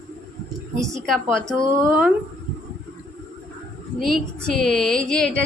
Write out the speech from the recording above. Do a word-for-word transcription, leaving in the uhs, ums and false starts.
ঋষিকা প্রথম লিখছে। এই যে এটা।